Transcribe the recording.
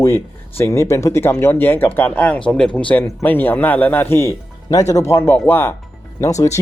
ย สิ่งนี้เป็นพฤติกรรมย้อนแย้งกับการอ้างสมเด็จฮุนเซนไม่มีอำนาจและหน้าที่นายจตุพรบอกว่าหนังสือ